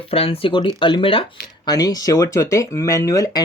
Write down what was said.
Francisco de Almeida आणि शेवटचे होते मॅन्युअल.